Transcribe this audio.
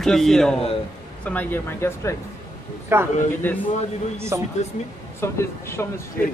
Clean or Some might get stripes. Can't. Get this. Some is straight.